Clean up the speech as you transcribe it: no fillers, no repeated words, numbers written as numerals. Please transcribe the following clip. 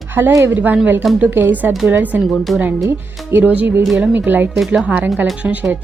Hello everyone, welcome to KSR Jewellers in Guntur అండి. ఈరోజు ఈ వీడియోలో మీకు లైట్ వెయిట్లో హారం కలెక్షన్ షేర్.